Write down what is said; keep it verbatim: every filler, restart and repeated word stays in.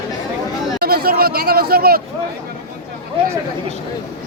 শরবত, বাদামের শরবত।